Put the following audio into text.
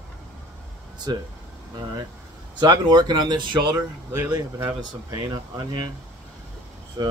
That's it. All right. So I've been working on this shoulder lately. I've been having some pain on here. So.